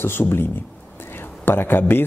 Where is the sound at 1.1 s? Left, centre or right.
Left.